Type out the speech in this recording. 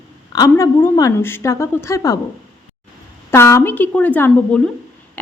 আমরা বুড়ো মানুষ, টাকা কোথায় পাবো? তা আমি কি করে জানবো বলুন?